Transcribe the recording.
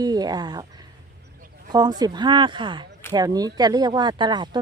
ที่ คลอง15ค่ะ แถวนี้จะเรียกว่าตลาดต้น